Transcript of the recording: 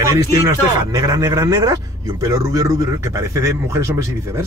Daenerys tiene unas cejas negras, negras, negras y un pelo rubio, rubio, rubio, que parece de mujeres, hombres y viceversa.